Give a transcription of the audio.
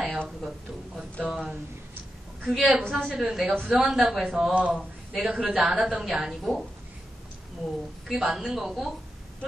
그것도 어떤 그게 뭐 사실은 내가 부정한다고 해서 내가 그러지 않았던 게 아니고 뭐 그게 맞는 거고.